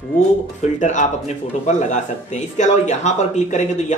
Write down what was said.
वो फिल्टर आप अपने फोटो पर लगा सकते हैं। इसके अलावा यहाँ पर क्लिक करेंगे तो